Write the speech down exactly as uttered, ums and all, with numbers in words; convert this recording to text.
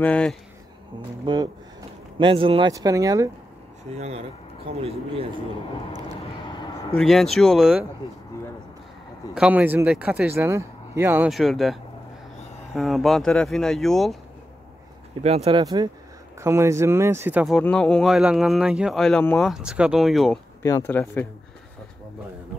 Bu menzilini aytib bering hali. Şu Yanarık Komünizm Urganch yo'li. Urganch yo'li. Kommunizmdagi kottejlarni yani shu yerda. Bu tarafına yo'l, bu tarafı kommunizmni svetofordan o'ng'a aylangandan keyin aylanmaga chiqadigan yo'l bu yon tarafi.